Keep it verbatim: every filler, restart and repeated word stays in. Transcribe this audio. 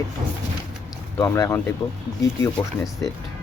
তো আমরা এখন দেখব দ্বিতীয় প্রশ্নের সেট।